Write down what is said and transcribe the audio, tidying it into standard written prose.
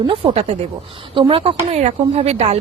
জন্য ফোটাতে দেবো। তোমরা কখনো এরকমভাবে ডাল